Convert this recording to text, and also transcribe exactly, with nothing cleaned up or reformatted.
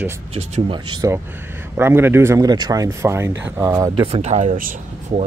Just, just too much. So what I'm gonna do is I'm gonna try and find, uh, different tires for